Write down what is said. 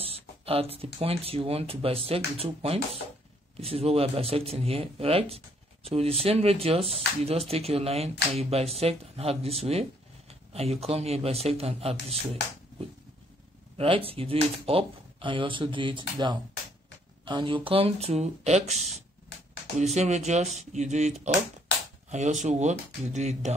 At the point you want to bisect the 2 points. This is what we are bisecting here, right? So with the same radius, you just take your line and you bisect and arc this way, and you come here, bisect and arc this way, right? You do it up and you also do it down, and you come to X with the same radius, you do it up and you also what? You do it down.